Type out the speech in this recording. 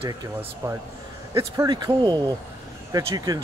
Ridiculous, but it's pretty cool that you can